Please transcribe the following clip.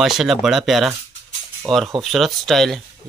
माशाल्लाह बड़ा प्यारा और ख़ूबसूरत स्टाइल है।